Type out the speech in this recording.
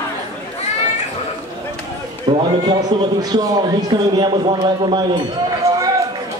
Ryan McAllister looking strong. He's coming down with one lap remaining.